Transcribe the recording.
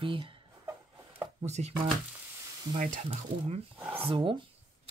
Wie muss ich mal weiter nach oben. So.